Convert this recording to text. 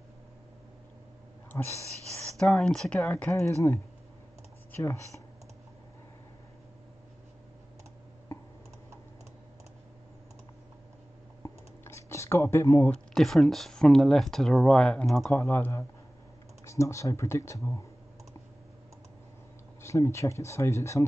He's starting to get okay, isn't he? It's just got a bit more difference from the left to the right, and I quite like that. It's not so predictable. Just let me check it saves it.